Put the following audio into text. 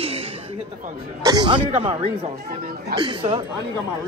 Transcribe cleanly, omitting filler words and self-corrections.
We hit the function. I don't even got my rings on. That's what's up. I don't even got my